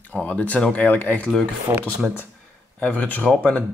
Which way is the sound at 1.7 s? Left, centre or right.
Right.